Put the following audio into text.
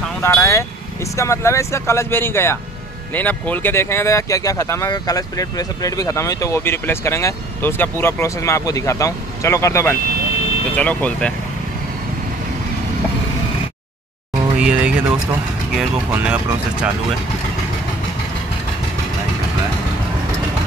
Sound आ रहा है, इसका मतलब है इसका क्लच बेरिंग गया। लेकिन अब खोल के देखेंगे तो क्या क्या खत्म है। अगर clutch plate pressure plate भी खत्म हुई तो वो भी रिप्लेस करेंगे। तो उसका पूरा प्रोसेस मैं आपको दिखाता हूँ। चलो कर दो बंद, तो चलो खोलते हैं। तो ये देखिए दोस्तों, गियर को खोलने का प्रोसेस चालू है।